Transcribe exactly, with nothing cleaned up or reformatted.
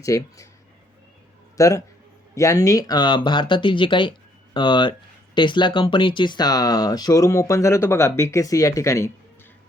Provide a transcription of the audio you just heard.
तर यांनी अ, भारतातील जे काही अ, टेस्ला कंपनीची शोरूम ओपन झालं होतं बघा बी के सी या ठिकाणी.